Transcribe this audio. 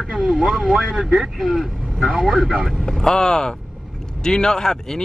Let them lay in a ditch and not worry about it. Do you not have any